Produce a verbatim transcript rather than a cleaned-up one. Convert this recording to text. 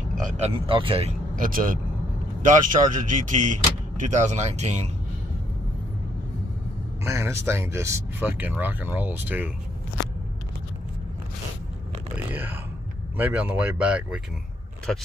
Uh, okay, it's a Dodge Charger G T two thousand nineteen. Man, this thing just fucking rock and rolls too. But yeah, maybe on the way back we can touch